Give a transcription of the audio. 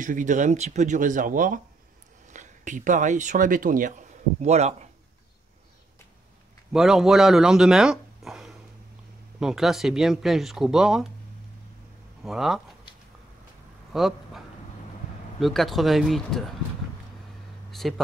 Je viderai un petit peu du réservoir. Puis pareil sur la bétonnière. Voilà. Bon alors voilà le lendemain. Donc là c'est bien plein jusqu'au bord. Voilà. Hop. Le 88, c'est pas